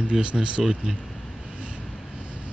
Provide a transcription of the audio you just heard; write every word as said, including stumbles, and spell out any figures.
Небесной Сотни.